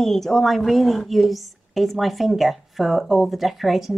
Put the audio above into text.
All I really use is my finger for all the decorating.